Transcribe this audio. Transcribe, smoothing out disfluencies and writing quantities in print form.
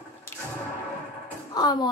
I'm